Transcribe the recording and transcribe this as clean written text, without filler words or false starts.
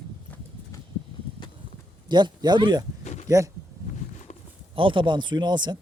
Gel, gel buraya. Gel. Al tabağını, suyunu al sen.